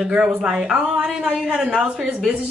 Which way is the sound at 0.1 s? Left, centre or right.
Centre.